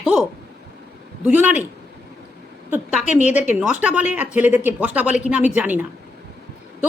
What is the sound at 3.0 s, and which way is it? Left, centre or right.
Speech, left.